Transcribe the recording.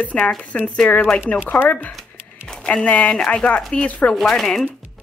Snack since they're like no carb. And then I got these for Lennon.